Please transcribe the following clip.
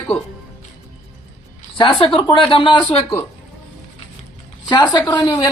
ಶಾಸಕರು ಕೂಡ ಗಮನ ಹರಿಸ್ಬೇಕು. ಶಾಸಕರು ನೀವು.